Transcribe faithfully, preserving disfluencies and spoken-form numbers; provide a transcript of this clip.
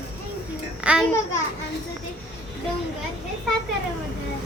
Thank you. हे बघा, आमचं ते डोंगर हे साताऱ्यामध्ये आहे.